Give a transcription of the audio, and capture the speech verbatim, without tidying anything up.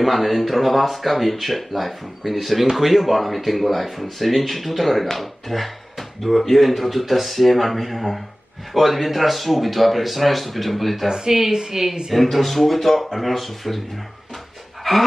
Rimane dentro la vasca vince l'iPhone. Quindi se vinco io, buona, mi tengo l'iPhone. Se vinci tu te lo regalo. tre, due, io entro tutte assieme almeno. Oh, devi entrare subito, eh, perché sennò io sto più tempo di te. Sì, sì, sì. Entro subito, almeno soffro di meno. Ah!